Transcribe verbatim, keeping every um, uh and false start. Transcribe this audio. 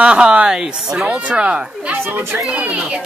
Nice! An ultra.